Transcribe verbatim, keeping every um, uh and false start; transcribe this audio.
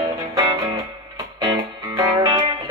(no speech)